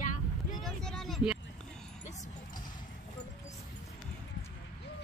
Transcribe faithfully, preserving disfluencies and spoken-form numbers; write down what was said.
Yeah. You don't sit on it. Yeah. This.